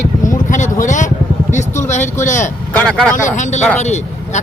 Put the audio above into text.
মুরখানে ধরে পিস্তল বাহির করে কারা, কারা, কারা? হ্যান্ডেলের বাড়ি।